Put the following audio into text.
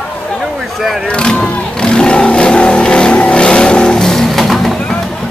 I knew we sat here.